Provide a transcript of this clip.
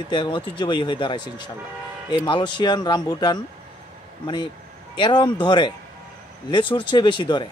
এখন ঐতিহ্যবাহী হয়ে দাঁড়াইছে ইনশাল্লাহ। এই মালয়েশিয়ান রামবুটান মানে এরম ধরে, লেচুর চেয়ে বেশি ধরে।